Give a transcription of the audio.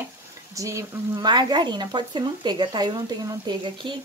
De margarina, pode ser manteiga, tá? Eu não tenho manteiga aqui.